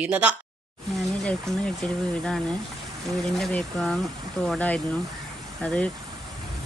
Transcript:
ഞാൻ ലൈഫിൽ നിന്ന് കിട്ടിയൊരു വീടാണ്. വീടിന്റെ ബേക്കുവാ തോടായിരുന്നു അത്.